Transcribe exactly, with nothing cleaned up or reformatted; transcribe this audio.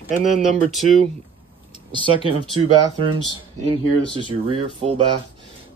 And then number two, second of two bathrooms in here. This is your rear full bath.